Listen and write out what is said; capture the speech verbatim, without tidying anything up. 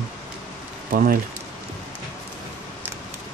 Панель.